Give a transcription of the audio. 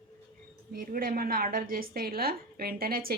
మీరు కూడా ఏమన్నా ఆర్డర్ చేస్తే ఇలా వెంటనే చెక్.